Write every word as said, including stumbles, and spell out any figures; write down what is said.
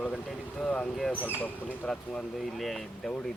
ಏಳು ಗಂಟೆಲಿದ್ದು ಹಂಗೆ ಸ್ವಲ್ಪ ಪುನೀತ್ ರಾಜ್ಕುಮಾರ್ದು ಇಲ್ಲಿ ದೌಡ್.